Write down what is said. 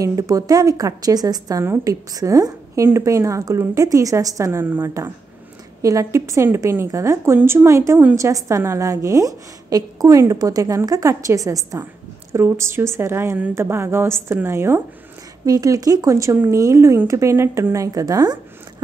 ఎండిపోతే అవి కట్ చేసేస్తాను. టిప్స్ ఎండిపోయిన ఆకులు ఉంటే తీసేస్తాను అనమాట. ఇలా టిప్స్ ఎండిపోయినాయి కదా, కొంచెం అయితే ఉంచేస్తాను, అలాగే ఎక్కువ ఎండిపోతే కనుక కట్ చేసేస్తాను. రూట్స్ చూసారా ఎంత బాగా వస్తున్నాయో. వీటికి కొంచెం నీళ్లు ఇంకిపోయినట్టున్నాయి కదా.